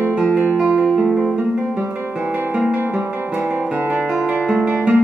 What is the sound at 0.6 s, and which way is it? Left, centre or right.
Music, centre.